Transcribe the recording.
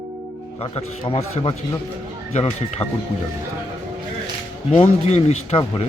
তার কাছে সমাজসেবা ছিল যেন সেই ঠাকুর পূজার মতো, মন দিয়ে নিষ্ঠা ভরে।